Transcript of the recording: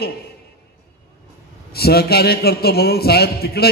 सहकार्य करतो म्हणून साहेब तिकडे.